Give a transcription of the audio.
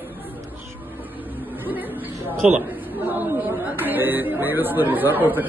Kola. Meyve sularımız var. Portakal.